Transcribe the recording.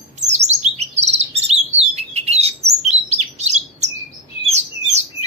(no speech)